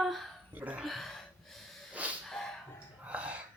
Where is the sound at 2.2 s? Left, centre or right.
Centre.